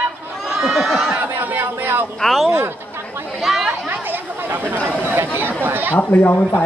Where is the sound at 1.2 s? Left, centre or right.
Right.